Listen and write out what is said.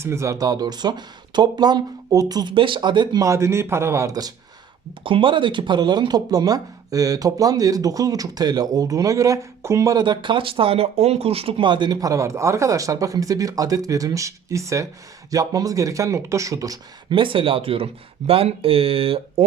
Var daha doğrusu. Toplam 35 adet madeni para vardır. Kumbaradaki paraların toplam değeri 9,5 TL olduğuna göre kumbarada kaç tane 10 kuruşluk madeni para vardır? Arkadaşlar bakın, bize bir adet verilmiş ise yapmamız gereken nokta şudur. Mesela diyorum ben